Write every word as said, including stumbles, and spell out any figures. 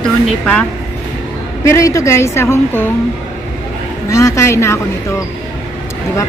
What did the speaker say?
Ito hindi pa. Pero ito guys, sa Hong Kong, nakakain na ako nito. Di ba?